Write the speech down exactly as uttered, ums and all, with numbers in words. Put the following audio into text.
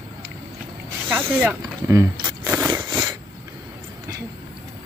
Cá thế ạ. Ừ.